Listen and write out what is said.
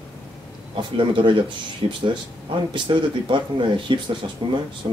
Αφού λέμε τώρα για τους hipsters, αν πιστεύετε ότι υπάρχουν hipsters, ας πούμε, στον